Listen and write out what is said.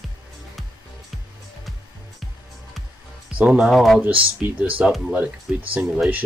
So now I'll just speed this up and let it complete the simulation.